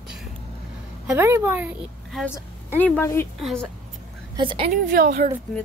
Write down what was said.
Has any of y'all heard of